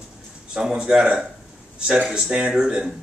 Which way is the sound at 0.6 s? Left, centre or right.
Centre.